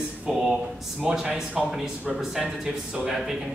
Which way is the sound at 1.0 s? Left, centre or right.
Centre.